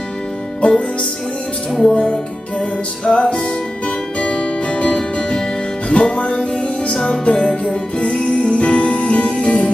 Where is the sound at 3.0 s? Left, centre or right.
Left.